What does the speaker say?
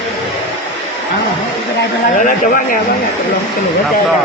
แล้วจะว่าไงว่าไงตกลงสรุปว่าจะ